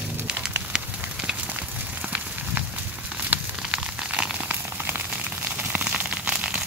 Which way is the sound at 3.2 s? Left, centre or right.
Centre.